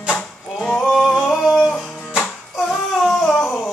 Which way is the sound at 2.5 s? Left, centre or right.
Centre.